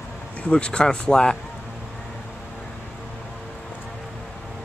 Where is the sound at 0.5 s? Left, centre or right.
Centre.